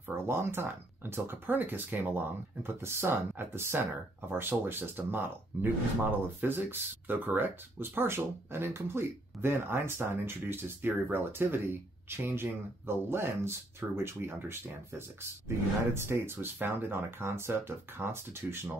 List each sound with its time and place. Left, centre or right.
0.2 s speech: right